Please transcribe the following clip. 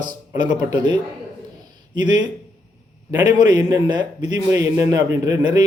வழங்கப்பட்டது. இது நடைமுறை என்னென்ன, விதிமுறை என்னென்ன அப்படின்ற நிறைய.